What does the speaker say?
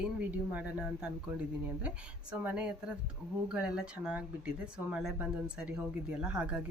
ಏನು ವಿಡಿಯೋ ಮಾಡೋಣ ಅಂತ ಅಂದ್ಕೊಂಡಿದ್ದೀನಿ ಅಂದರೆ, ಸೊ ಮನೆ ಹತ್ರ ಹೂಗಳೆಲ್ಲ ಚೆನ್ನಾಗಿ ಬಿಟ್ಟಿದೆ. ಸೊ ಮಳೆ ಬಂದು ಒಂದು ಸರಿ ಹೋಗಿದೆಯಲ್ಲ, ಹಾಗಾಗಿ.